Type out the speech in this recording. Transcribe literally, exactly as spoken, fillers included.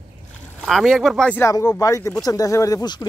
আমি একবার পাইছিলাম আমাকে বাড়িতে, বুঝছেন, দেশের বাড়িতে পুষ্কুনি।